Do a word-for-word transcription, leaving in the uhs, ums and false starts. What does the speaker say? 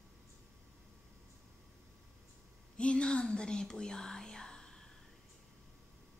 İnandın bu yaya.